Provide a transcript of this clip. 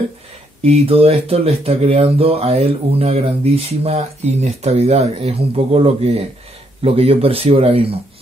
Y todo esto le está creando a él una grandísima inestabilidad. Es un poco lo que yo percibo ahora mismo.